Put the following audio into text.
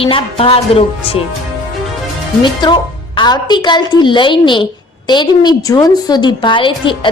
ભાગરૂપ છે. મિત્રો, આવતીકાલથી લઈને 13મી જૂન સુધી ભારેથી